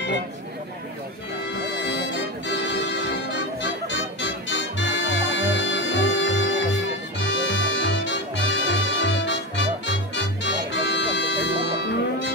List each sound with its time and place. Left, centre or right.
1.8 s music: left